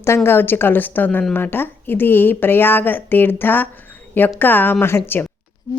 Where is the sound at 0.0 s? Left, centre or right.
Left.